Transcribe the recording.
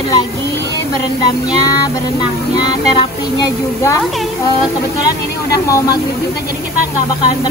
Lagi berendamnya, berenangnya, terapinya juga. Kebetulan ini udah mau maghrib juga, jadi kita nggak bakalan.